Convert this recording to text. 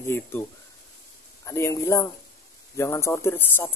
Gitu. Ada yang bilang jangan sortir satu.